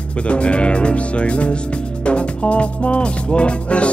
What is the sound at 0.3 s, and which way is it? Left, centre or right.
Music, left.